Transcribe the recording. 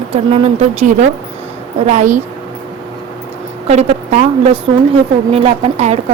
करण्यानंतर जिरं, राई, कढीपत्ता, लसूण हे फोडणीला आपण ॲड.